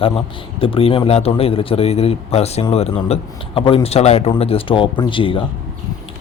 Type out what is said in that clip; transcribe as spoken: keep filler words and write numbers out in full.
കാരണം ഇത് പ്രീമിയം അല്ലാത്തതുകൊണ്ട് ഇതിൽ ചെറിയ രീതിയിൽ പരസ്യങ്ങൾ വരുന്നുണ്ട്. അപ്പോൾ ഇൻസ്റ്റാൾ ആയിട്ടുണ്ട്, ജസ്റ്റ് ഓപ്പൺ ചെയ്യുക.